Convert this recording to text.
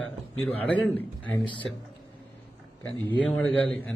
మీరు అడగండి, ఆయన ఇస్తాడు. కానీ ఏం అడగాలి?